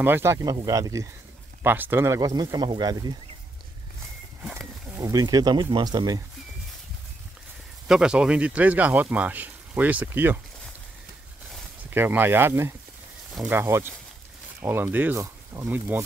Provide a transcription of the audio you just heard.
Nós tá aqui marrugada aqui, pastando, ela gosta muito de ficar marrugada aqui. O brinquedo tá muito manso também. Então, pessoal, eu vendi três garrotes macho. Foi esse aqui, ó. Esse aqui é maiado, né? É um garrote holandês, ó. Muito bom.